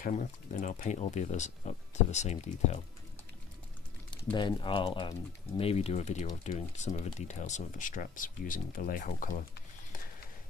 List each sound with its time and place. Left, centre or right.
0.6 s speech: left
4.1 s speech: centre